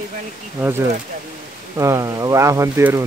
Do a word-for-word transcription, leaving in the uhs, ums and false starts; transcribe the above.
हजुर, अब आफन्तीहरू।